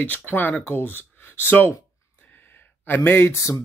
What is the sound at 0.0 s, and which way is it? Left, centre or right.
Speech, left.